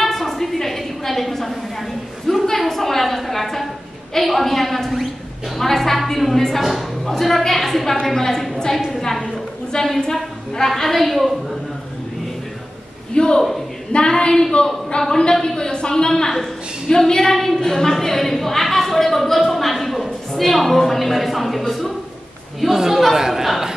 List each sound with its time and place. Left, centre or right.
0.0 s a sound: centre
4.2 s a woman's voice: centre
6.6 s a woman's voice: centre
7.1 s a woman's voice: centre
9.3 s a woman's voice: left
10.7 s a woman's voice: centre
13.1 s a man's voice: left; by 21.9 s centre
22.7 s speech: centre